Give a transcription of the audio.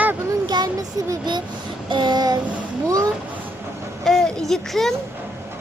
Bunun gelme sebebi bu yıkım.